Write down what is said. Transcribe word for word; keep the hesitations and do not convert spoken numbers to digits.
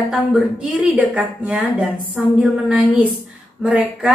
Datang berdiri dekatnya dan sambil menangis. Mereka